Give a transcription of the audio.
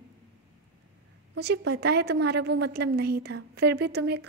मुझे पता है तुम्हारा वो मतलब नहीं था, फिर भी तुम्हें।